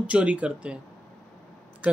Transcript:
चोरी करते हैं।